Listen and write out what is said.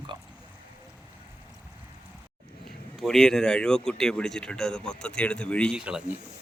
പൊടിയനൊരു അഴുവക്കുട്ടിയെ പിടിച്ചിട്ടുണ്ട്. അത് മൊത്തത്തിൽ എടുത്ത് വിഴുങ്ങിക്കളഞ്ഞ്.